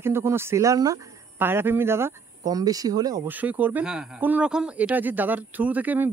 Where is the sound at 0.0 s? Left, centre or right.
Centre.